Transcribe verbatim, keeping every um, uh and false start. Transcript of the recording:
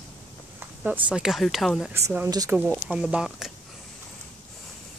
That's like a hotel next to that. I'm just gonna walk round the back.